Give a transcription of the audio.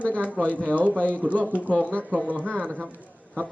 ในการปล่อยแถวไปขุดลอกคูคลองนะคลองร5นะครับครับ.